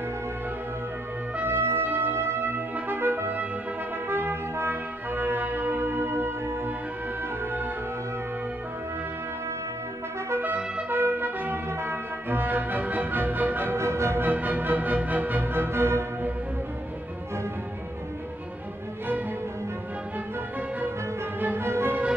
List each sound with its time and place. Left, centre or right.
1.4 s brass instrument: right
10.9 s trumpet: right
11.7 s music: right
13.7 s music: right
14.2 s music: right
21.4 s music: right